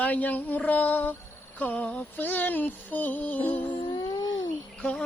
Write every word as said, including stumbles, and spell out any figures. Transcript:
ยังรอ ขอฟื้นฟู ขอ